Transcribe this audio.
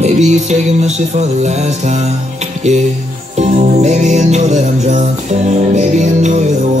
Maybe you're taking my shit for the last time, yeah. Maybe I know that I'm drunk. Maybe I know you're the one.